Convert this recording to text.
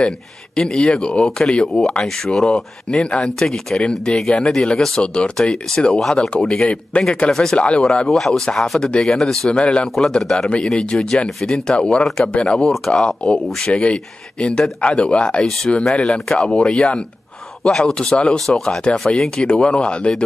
In iyaga oo keliya uu canshuuro nin aan tegi karin deegaanadii laga soo doortay, sida uu hadalka u dhigay. Dhanka kale, Faysal Cali Waraabe waxa uu saxaafadda deegaanada Somaliland kula dardaarmay inay joojiyaan fidinta wararka been abuurka ah oo uu sheegay in dad cadow ah ay Somaliland ka abuurayaan. Waxa uu tusaale u soo qaatay afhayeenkii dhowaan u hadlay.